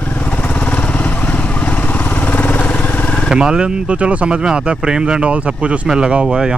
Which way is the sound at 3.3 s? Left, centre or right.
Centre.